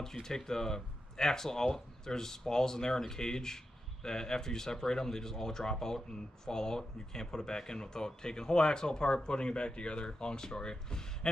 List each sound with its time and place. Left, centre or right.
0.0 s speech: centre